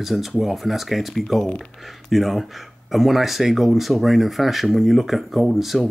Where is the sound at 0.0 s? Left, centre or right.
Centre.